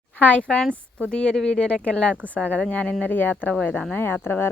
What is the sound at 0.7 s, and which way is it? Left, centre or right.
Speech, right.